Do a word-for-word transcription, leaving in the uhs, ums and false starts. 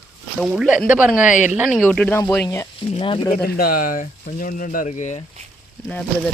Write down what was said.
இந்த உள்ள இந்த பாருங்க, எல்லாம் நீங்கள் விட்டுட்டு தான் போறீங்க. என்ன பிரதர்? கொஞ்சம் கொஞ்சம்டா இருக்கு. என்ன பிரதர்?